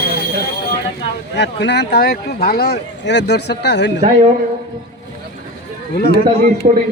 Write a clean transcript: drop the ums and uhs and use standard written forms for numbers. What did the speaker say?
এখন তাও একটু ভালো, এবার দর্শকটা হইল। যাই হোক, নেতাজি স্পোর্টিং।